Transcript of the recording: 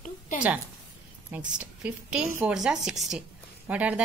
10. Next 15 4s are 60. What are the